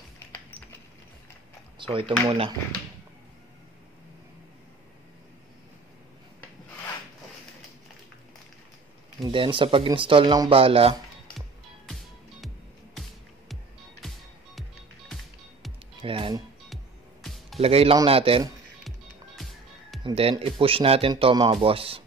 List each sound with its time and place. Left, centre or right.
1.8 s speech: centre
9.2 s speech: centre
16.0 s music: right
16.6 s music: centre
17.6 s speech: right
18.9 s music: centre
20.0 s speech: right